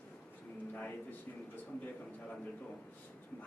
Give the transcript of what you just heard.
지금 나이 드신 그 선배 경찰관들도 좀.